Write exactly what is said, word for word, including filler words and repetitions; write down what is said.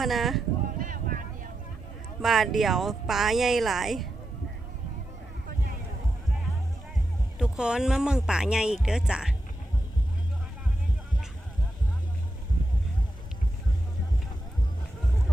นะ บาทเดียวปลาใหญ่หลาย ทุกคนมาเมืองป่าใหญ่อีกเด้อจ้ะ